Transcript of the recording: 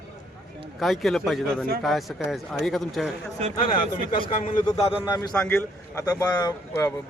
काय केलं पाहिजे दादांनी? काय असं काय आहे का तुमच्या? नाही, नाही, आता विकास काय म्हणलं तर दादांना आम्ही सांगेल आता.